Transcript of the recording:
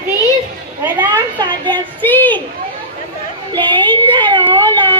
Is Ram Sadev Singh, playing the role of.